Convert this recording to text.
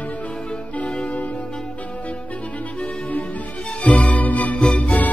(no speech)